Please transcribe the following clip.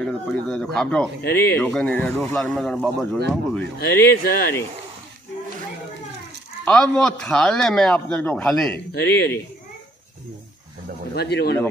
पड़ी तो खापटो। अरे, अरे। जो कहने रे डोसला में तो बाबा झोली में अंगूठो लियो। अरे सा, अरे। अब वो थाले में आपने को घाले। अरे, अरे।